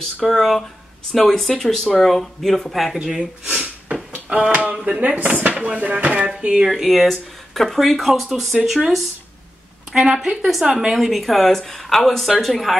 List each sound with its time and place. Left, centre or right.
0.3 s speech: centre
4.1 s a sound: right
4.8 s speech: right
6.3 s speech: centre
6.7 s speech: centre
9.9 s a woman's voice: centre
10.9 s speech: centre